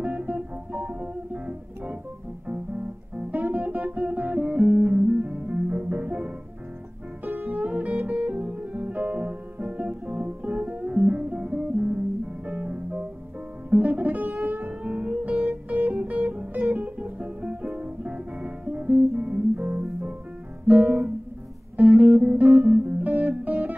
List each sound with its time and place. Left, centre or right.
0.0 s music: right
20.6 s music: right